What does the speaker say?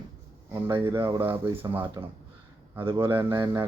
ഉണ്ടെങ്കിൽ അവിടെ ആ പൈസ മാറ്റണം. അതുപോലെ തന്നെ.